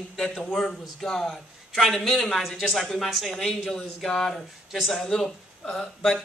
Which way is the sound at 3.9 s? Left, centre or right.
Centre.